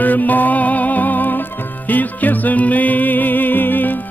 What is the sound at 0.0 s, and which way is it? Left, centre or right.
Music, left.